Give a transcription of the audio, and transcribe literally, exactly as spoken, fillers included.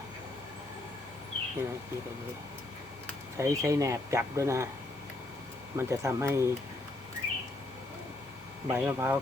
นี่นะฉีกออกเลย ใช้ใช้แหนบจับด้วยนะ มันจะทำให้ ใบมะพร้าว